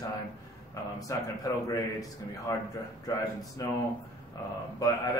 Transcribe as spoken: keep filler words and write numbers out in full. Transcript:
Time. Um, it's not gonna pedal great, it's gonna be hard to dri- drive in snow, um, but I've